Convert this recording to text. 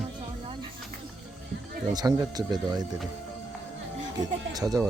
이런 상가집에도 아이들이 이렇게 찾아와.